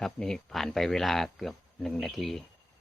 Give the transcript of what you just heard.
ครับนี่ผ่านไปเวลาเกือบ1 นาที